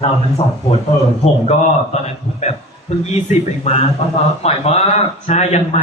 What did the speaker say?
เราทั้งสองคน เออ ผมก็ตอนนั้นเพิ่งแบบเพิ่ง20เองมา อ่าฮะใหม่มาก ใช่ยังใหม่